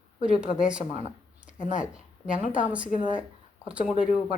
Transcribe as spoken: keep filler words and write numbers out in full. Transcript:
ഒരു പ്രദേശമാണ്. എന്നാൽ ഞങ്ങൾ താമസിക്കുന്നത് കുറച്ചും കൂടൊരു.